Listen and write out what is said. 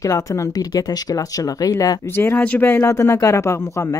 Təşkilatının birgə təşkilatçılığı ilə Üzeyir Hacıbəyli adına Qarabağ Muğam.